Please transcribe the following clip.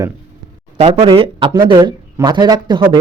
তারপরে আপনাদের মাথায় রাখতে হবে।